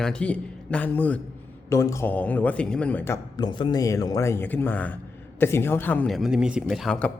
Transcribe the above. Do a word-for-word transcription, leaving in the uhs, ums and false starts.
งานที่ด้านมืดโดนของหรือว่าสิ่งที่มันเหมือนกับหลงเสน่ห์หลงอะไรอย่างเงี้ยขึ้นมา แต่สิ่งที่เขาทำเนี่ยมันจะมีสิบไม้เท้ากับ